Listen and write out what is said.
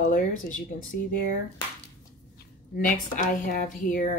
Colors, as you can see there. Next I have here